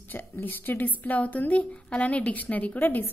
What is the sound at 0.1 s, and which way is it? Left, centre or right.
A woman's voice, left.